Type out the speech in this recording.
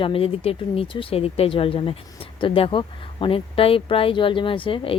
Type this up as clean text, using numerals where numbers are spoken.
জমে, যেদিকটা একটু নিচু সেই দিকটায় জল জমে। তো দেখো অনেকটাই প্রায় জল জমে আছে। এই।